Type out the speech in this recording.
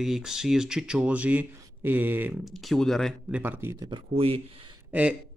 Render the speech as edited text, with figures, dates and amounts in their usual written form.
Xyz cicciosi e chiudere le partite. Per cui è